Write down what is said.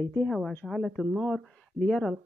بيتها وأشعلت النار ليرى.